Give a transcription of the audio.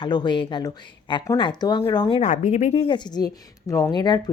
ভালো হয়ে গেল। এখন এত রঙের আবির বেরিয়ে গেছে যে রঙের আর।